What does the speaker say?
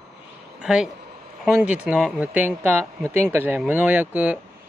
はい、本日の無添加、無添加じゃない、無農薬。